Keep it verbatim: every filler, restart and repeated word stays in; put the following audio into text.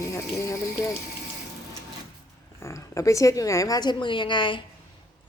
นี่ครับนี่ครับเพื่อนๆอ่าเราไปเช็ดอยู่ไหนผ้าเช็ดมือยังไง